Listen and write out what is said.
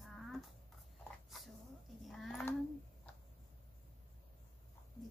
So, ayan.